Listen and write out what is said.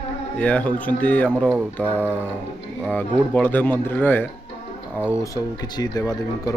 ଏହା ହେଉଛନ୍ତି ଆମର ଗୋଡ଼ ବଳଦେବ ମନ୍ଦିରରେ ଆଉ ସବୁ କିଛି ଦେବାଦେବୀଙ୍କର।